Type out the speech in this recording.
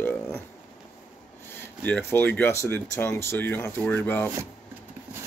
Yeah, fully gusseted tongue, so you don't have to worry about.